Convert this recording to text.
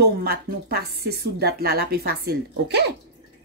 Tomat nou pase sou dat la, l ap efase l. Ok?